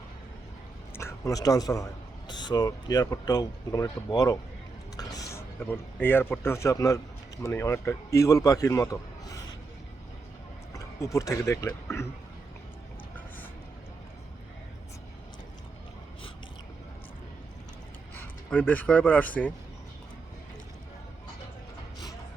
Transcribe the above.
মানুষ ট্রান্সফার হয়। সো এয়ারপোর্টটাও মোটামুটি একটা বড়, এবং এই এয়ারপোর্টটা হচ্ছে আপনার মানে অনেকটা ঈগল পাখির মতো উপর থেকে দেখলে। আমি বেশ কয়েকবার আসছি।